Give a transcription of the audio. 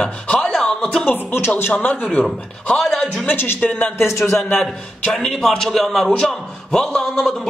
Hala anlatım bozukluğu çalışanlar görüyorum ben. Hala cümle çeşitlerinden test çözenler, kendini parçalayanlar. Hocam vallahi anlamadım.